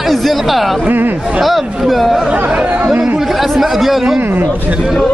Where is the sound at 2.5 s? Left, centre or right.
Right.